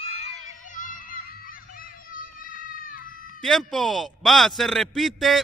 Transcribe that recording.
Tiempo. Va, se repite.